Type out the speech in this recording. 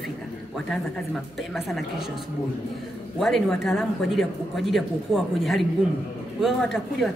Wataanza kazi mapema sana kesho asubuhi. Wale ni wataalamu kwa ajili ya kuokoa kwenye hali ngumu. Kwa hiyo watakuja.